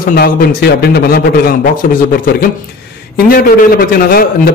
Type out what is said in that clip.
Occupancy அப்படின்ற மாதிரி தான் போட்டிருக்காங்க பாக்ஸ் ஆஃபீஸ் பொறுத்த வரைக்கும். இந்தியா டுடேல பார்த்தீங்கன்னா இந்த